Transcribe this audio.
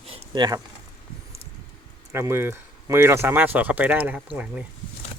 เนี่ยครับ เรามือเราสามารถสอดเข้าไปได้นะครับข้างหลังนี่